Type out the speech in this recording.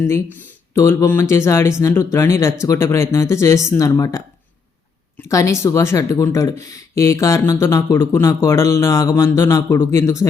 తోలుబొమ్మని చేసి ఆడేసిందని రుద్రాణి రెచ్చగొట్టే ప్రయత్నం అయితే చేస్తుంది అనమాట. కానీ సుభాష్ అడ్డుకుంటాడు. ఏ కారణంతో నా కొడుకు నా కోడలు ఆగమందో, నా కొడుకు ఎందుకు